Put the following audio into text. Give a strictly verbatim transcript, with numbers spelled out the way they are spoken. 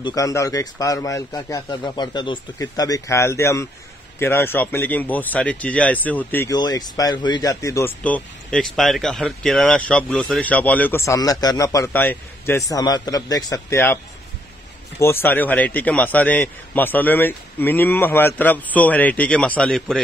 दुकानदार को एक्सपायर माल का क्या करना पड़ता है दोस्तों, कितना भी ख्याल दे हम किराना शॉप में, लेकिन बहुत सारी चीजें ऐसी होती है कि वो एक्सपायर हो ही जाती है दोस्तों। एक्सपायर का हर किराना shop, grocery shop वाले को सामना करना पड़ता है। जैसे हमारे तरफ देख सकते हैं आप, बहुत सारे वैरायटी के मसाले हैं। मसालों में मिनिमम हमारे तरफ सौ वैरायटी के मसाले पूरे।